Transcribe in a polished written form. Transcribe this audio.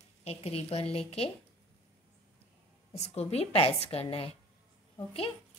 एक रिबन लेके इसको भी पैच करना है। ओके।